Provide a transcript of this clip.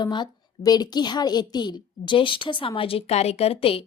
बेडकिहाळ येथील ज्येष्ठ सामाजिक कार्यकर्ते.